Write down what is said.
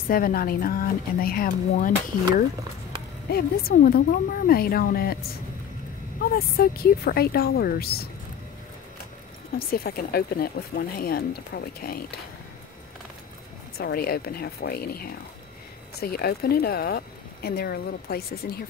$7.99, and they have one here. They have this one with a little mermaid on it. Oh, that's so cute for $8. Let's see if I can open it with one hand. I probably can't. It's already open halfway anyhow. So you open it up, and there are little places in here.